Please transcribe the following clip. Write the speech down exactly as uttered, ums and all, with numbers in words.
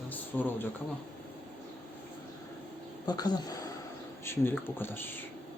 Biraz zor olacak ama bakalım. Şimdilik bu kadar.